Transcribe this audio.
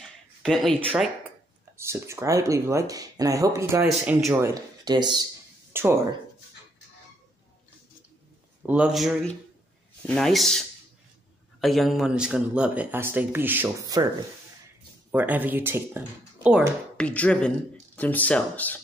Bentley Tryke, subscribe, leave a like, and I hope you guys enjoyed this tour. Luxury, nice. A young one is going to love it as they be chauffeured wherever you take them, or be driven themselves.